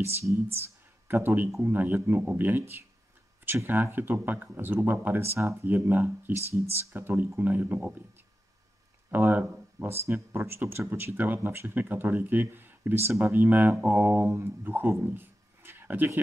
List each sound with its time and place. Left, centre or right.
0.0 s speech: right
6.3 s speech: right
6.9 s speech: right
9.1 s speech: right